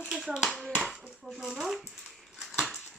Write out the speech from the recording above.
Tam jest otworzona.